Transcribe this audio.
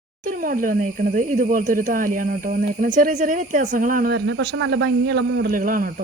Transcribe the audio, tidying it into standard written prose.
ഒരു മോഡൽ വന്നേക്കുന്നത് ഇതുപോലത്തെ ഒരു താലിയാണ് കേട്ടോ വന്നേക്കുന്നത്. ചെറിയ ചെറിയ വ്യത്യാസങ്ങളാണ് വരുന്നത്, പക്ഷെ നല്ല ഭംഗിയുള്ള മോഡലുകളാണ് കേട്ടോ.